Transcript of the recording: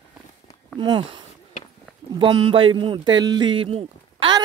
Mu Bombay mu Delhi mu.